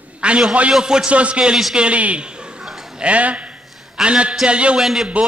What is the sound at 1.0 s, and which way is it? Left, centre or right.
A man's voice, right.